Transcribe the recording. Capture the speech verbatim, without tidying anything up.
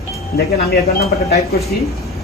দেখেন, আমি অ্যাকাউন্ট নাম্বারটা টাইপ করছি।